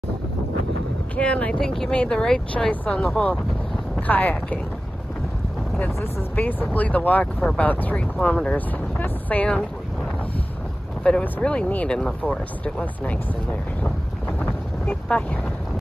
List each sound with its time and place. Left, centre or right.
1.1 s speech: centre
2.7 s speech: centre
6.7 s speech: centre
11.3 s speech: centre
14.4 s vehicle: centre